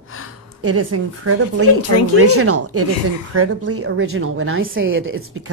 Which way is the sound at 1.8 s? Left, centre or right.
Left.